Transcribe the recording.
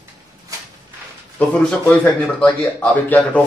तो फिर उससे कोई फर्क नहीं पड़ता कि आप क्या कट ऑफ।